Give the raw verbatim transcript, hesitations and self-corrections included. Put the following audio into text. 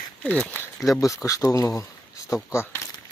Як для безкоштовного ставка.